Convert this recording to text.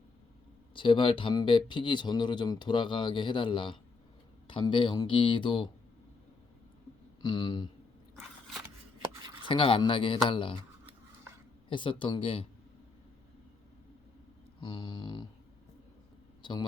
제발 담배 피기 전으로 좀 돌아가게 해달라. 담배 연기도 생각 안 나게 해달라 했었던 게 정말.